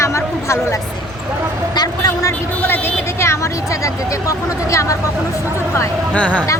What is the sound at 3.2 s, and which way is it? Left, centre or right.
Speech, left.